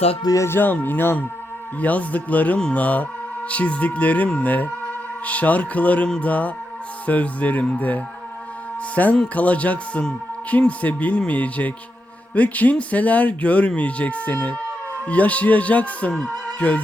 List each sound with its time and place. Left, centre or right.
0.3 s speech: left; by 16.8 s centre